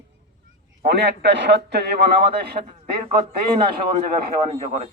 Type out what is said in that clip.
উনি একটা স্বচ্ছ জীবন আমাদের সাথে দীর্ঘদিন আশুগঞ্জে ব্যবসা বাণিজ্য করেছে।